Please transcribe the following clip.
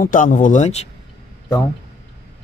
Tá no volante, então.